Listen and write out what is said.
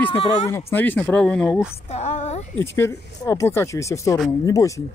На правую ногу. Становись на правую ногу. Встала. И теперь облокачивайся в сторону. Не бойся.